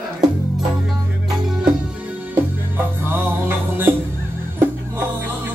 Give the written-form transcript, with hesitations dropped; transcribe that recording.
Ata-ulug'ning.